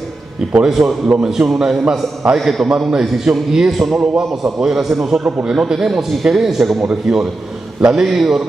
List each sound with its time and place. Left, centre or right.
0.7 s a man's voice: centre
3.7 s a man's voice: centre
4.0 s a man's voice: centre
4.4 s a man's voice: centre